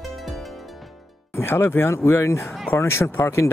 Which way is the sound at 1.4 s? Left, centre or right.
Left.